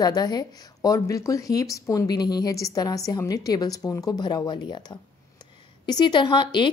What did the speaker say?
ज़्यादा है और बिल्कुल हीप स्पून भी नहीं है जिस तरह से हमने टेबल स्पून को भरा हुआ लिया था। इसी तरह एक